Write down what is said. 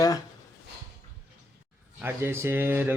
આજે છે.